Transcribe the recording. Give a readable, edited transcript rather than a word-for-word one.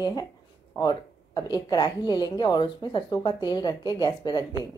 हैं। और अब एक कढ़ाई ले लेंगे और उसमें सरसों का तेल रख के गैस पे रख देंगे।